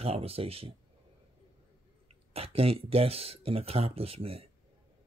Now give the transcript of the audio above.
Conversation. I think that's an accomplishment.